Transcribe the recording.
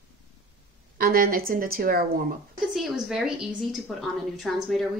And then it's in the 2-hour warm-up. You can see it was very easy to put on a new transmitter. We